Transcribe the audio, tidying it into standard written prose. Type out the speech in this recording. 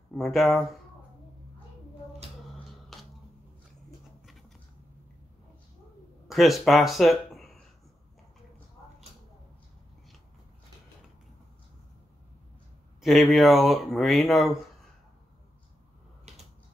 Madar. Chris Bassitt. Gabriel Moreno.